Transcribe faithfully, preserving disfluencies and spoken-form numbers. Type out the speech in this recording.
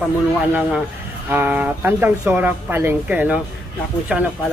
Pamunuan ng uh, uh, Tandang Sora Palengke, no? Na kung saan.